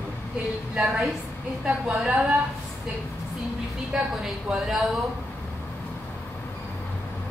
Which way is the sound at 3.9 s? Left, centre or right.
Centre.